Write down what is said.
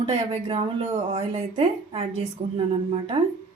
150 గ్రాములు ఆయిల్ అయితే యాడ్ చేసుకుంటున్నాను అనమాట.